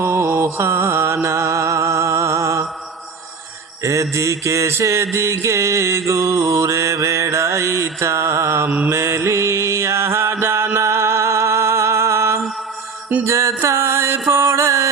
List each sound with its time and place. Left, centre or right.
0.0 s mantra: right
3.8 s mantra: right
10.4 s music: right
13.2 s mantra: right